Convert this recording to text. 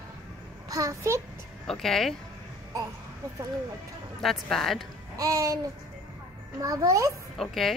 Perfect. Okay. Something like that. That's bad. And marvelous. Okay.